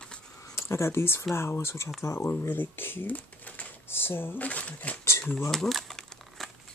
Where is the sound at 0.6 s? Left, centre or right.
Left.